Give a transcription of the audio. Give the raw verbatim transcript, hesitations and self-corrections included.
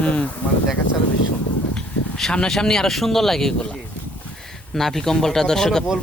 মানে দেখাচ্ছে আরো বেশি সুন্দর। সামনাসামনি আরো সুন্দর লাগে এগুলা। নাভি কম্বলটা দর্শক।